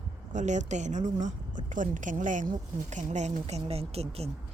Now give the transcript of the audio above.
ก็แล้วแต่นะลูกเนาะอดทนแข็งแรงลูกหนูแข็งแรงหนูแข็งแรงเก่งๆ